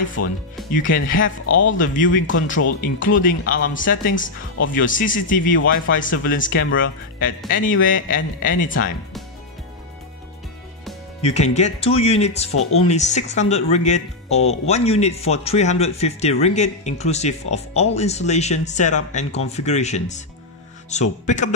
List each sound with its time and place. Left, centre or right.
0.2 s speech: left
0.7 s speech: left
11.1 s speech: centre